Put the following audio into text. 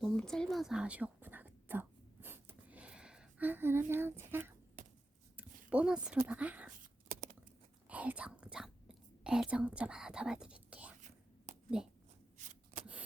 너무 짧아서 아쉬웠구나, 그쵸? 아, 그러면 제가 보너스로다가 애정점 하나 더 봐드릴게요. 네.